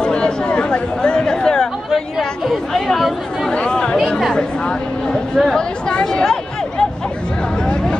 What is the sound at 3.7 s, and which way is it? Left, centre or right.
Speech, centre.